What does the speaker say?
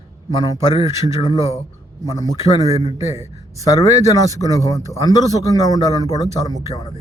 మనం పరిరక్షించడంలో మన ముఖ్యమైనవి ఏంటంటే సర్వే జనా సుఖినో భవంతు, అందరూ సుఖంగా ఉండాలనుకోవడం చాలా ముఖ్యమైనది.